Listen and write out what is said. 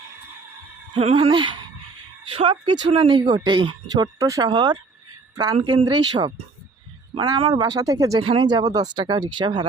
মানে সব কিছু না নিকটেই, ছোট্ট শহর, প্রাণকেন্দ্রেই সব। মানে আমার বাসা থেকে যেখানেই যাব 10 টাকা রিক্সা ভাড়া।